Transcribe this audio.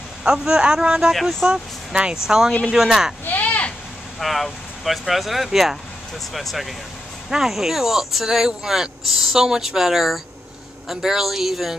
Of the Adirondack Luge Club? Nice. How long have you been doing that? Yeah. Vice president? Yeah. This is my second year. Nice. Okay, well, today went so much better. I'm barely even